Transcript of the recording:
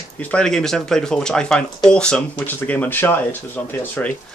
He's played a game he's never played before, which I find awesome, which is the game Uncharted, which is on PS3.